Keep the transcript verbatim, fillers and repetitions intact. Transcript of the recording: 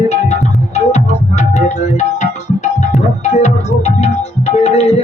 কোনখানে নাই। ভক্তের ভক্তি পেলে।